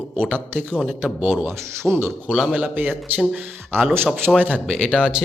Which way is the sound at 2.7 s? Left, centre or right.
Right.